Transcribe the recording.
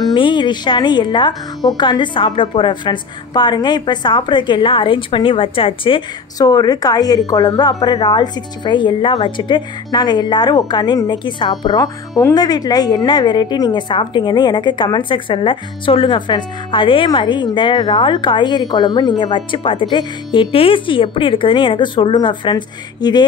Mummy, ரிஷானி எல்லாம் உட்காந்து சாப்பிட போகிறோம் ஃப்ரெண்ட்ஸ். பாருங்கள், இப்போ சாப்பிட்றதுக்கு எல்லாம் அரேஞ்ச் பண்ணி வச்சாச்சு. சோறு, காய்கறி குழம்பு, அப்புறம் இறால் 65 எல்லாம் வச்சுட்டு நாங்கள் எல்லோரும் உட்காந்து இன்றைக்கி சாப்பிட்றோம். உங்கள் வீட்டில் என்ன வெரைட்டி நீங்கள் சாப்பிட்டீங்கன்னு எனக்கு கமெண்ட் செக்ஷனில் சொல்லுங்கள் ஃப்ரெண்ட்ஸ். அதே மாதிரி இந்த இறால் காய்கறி குழம்பு நீங்கள் வச்சு பார்த்துட்டு டேஸ்ட் எப்படி இருக்குதுன்னு எனக்கு சொல்லுங்கள் ஃப்ரெண்ட்ஸ். இதே.